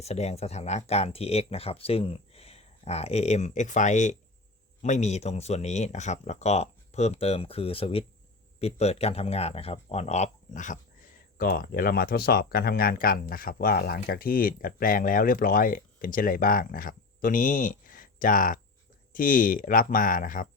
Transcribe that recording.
แสดงสถานะการ TX นะครับ ซึ่งAM X5 ไม่มีตรงส่วนนี้นะครับ แล้วก็เพิ่มเติมคือสวิตช์ปิดเปิดการทำงานนะครับ on off นะครับ ก็เดี๋ยวเรามาทดสอบการทำงานกันนะครับ ว่าหลังจากที่ดัดแปลงแล้วเรียบร้อยเป็นเช่นไรบ้างนะครับ ตัวนี้จาก ที่รับมานะครับ